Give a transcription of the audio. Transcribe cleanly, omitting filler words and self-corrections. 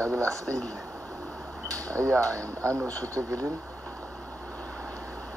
Laasciidle ayaa aanoo suurtagelin.